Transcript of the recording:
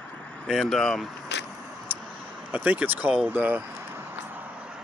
And I think it's called